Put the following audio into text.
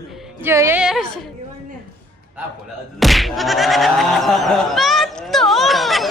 Joya ya. Apa lah tu? Betul.